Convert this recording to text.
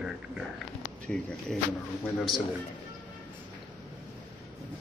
ठीक है, एक मिनट, मैं इधर से ले लूँ।